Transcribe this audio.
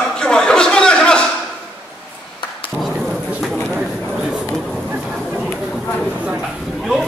今日はよろしくお願いします。